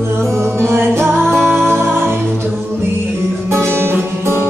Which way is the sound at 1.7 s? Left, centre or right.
Right.